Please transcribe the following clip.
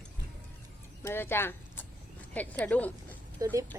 มาเลยจ้า เห็ดสะดุ้ง ตัวดิบ